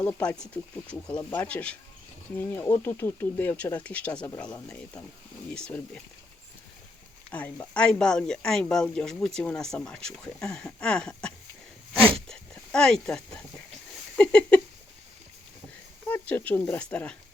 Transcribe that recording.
Лопатці тут почухала, бачиш? Ні-ні, отут, тут, де я вчора кліща забрала в неї, там їй свербить. Ай, балдьош, буці вона сама чухає. Ага. Ай, та-та, ай, та-та. От чучундра стара.